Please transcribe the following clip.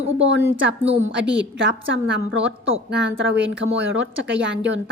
อุบลจับหนุ่มอดีตรับจำนำรถตกงานตระเวนขโมยรถจักรยานยนต์